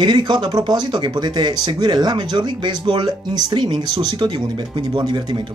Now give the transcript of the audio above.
E vi ricordo a proposito che potete seguire la Major League Baseball in streaming sul sito di Unibet, quindi buon divertimento.